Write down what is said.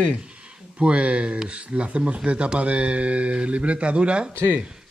Pues la hacemos de tapa de libreta dura. Sí.